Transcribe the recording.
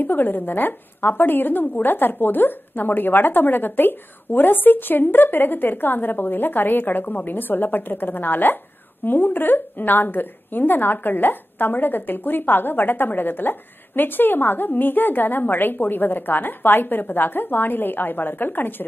கணிப்புகள் இருந்தன. அப்படி இருந்தும் கூட தற்போது நம்முடைய வட தமிழகத்தை உரசி சென்று பிறகு தெற்கு ஆந்திர பகுதியில கரையை கடக்கும் அப்படின்னு சொல்லப்பட்டிருக்கிறதுனால 3, 4 இந்த நாட்கள்ல தமிழகத்தில், குறிப்பாக வட தமிழகத்துல நிச்சயமாக மிக கனமழை பொழிவதற்கான வாய்ப்பு இருப்பதாக வானிலை ஆய்வாளர்கள் கணிச்சிருக்காங்க.